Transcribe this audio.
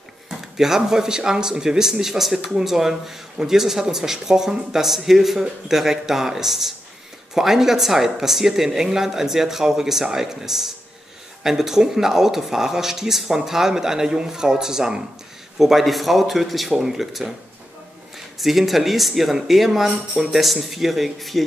Wir haben häufig Angst und wir wissen nicht, was wir tun sollen. Und Jesus hat uns versprochen, dass Hilfe direkt da ist. Vor einiger Zeit passierte in England ein sehr trauriges Ereignis. Ein betrunkener Autofahrer stieß frontal mit einer jungen Frau zusammen, wobei die Frau tödlich verunglückte. Sie hinterließ ihren Ehemann und dessen vierjähriges